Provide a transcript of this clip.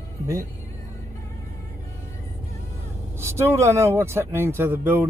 A bit. Still don't know what's happening to the building.